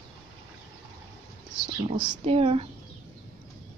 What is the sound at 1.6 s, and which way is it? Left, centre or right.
Speech, centre.